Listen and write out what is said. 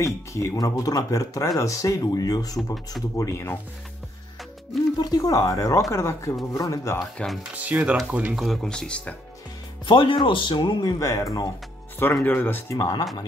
Ricchi, una poltrona per tre dal 6 luglio su Topolino. In particolare, Rockerduck, Paperone e Duck, si vedrà in cosa consiste. Foglie rosse, un lungo inverno, storia migliore della settimana, ma